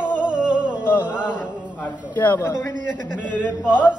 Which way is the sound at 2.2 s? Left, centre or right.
Left.